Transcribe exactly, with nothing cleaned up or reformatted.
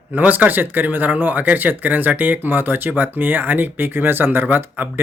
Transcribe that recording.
नमस्कार शेतकरी मित्रांनो, अखेर शेतकऱ्यांसाठी एक महत्त्वाची बातमी आहे आणि पीक विम्यासंदर्भात अपडेट.